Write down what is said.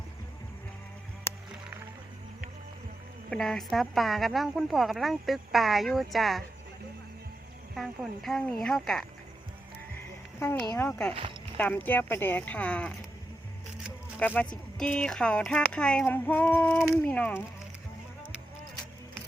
คุณอาซาป่ากำลังคุณพ่อกำลังตึกป่าอยู่จ้ะ ทางผลทางนี้เฮากะ ทางนี้เฮากะตำแจ่วปลาแดกค่ะ กับว่าสิจี้เขาท่าไข่หอมๆพี่น้อง